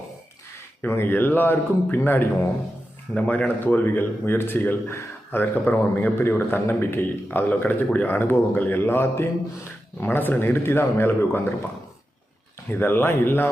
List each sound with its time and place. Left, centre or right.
0.8 s a man's voice: left
3.2 s a man's voice: centre
3.8 s a man's voice: left
12.7 s a man's voice: left